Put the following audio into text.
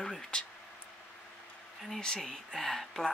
Root. Can you see there? Black.